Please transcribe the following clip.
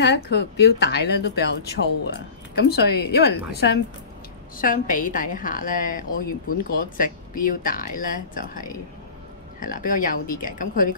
睇下佢個錶帶咧都比較粗啊，咁所以因為相比底下咧，我原本嗰隻錶帶咧就係啦，比較幼啲嘅，咁佢呢